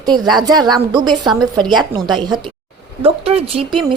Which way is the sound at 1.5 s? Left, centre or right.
Centre.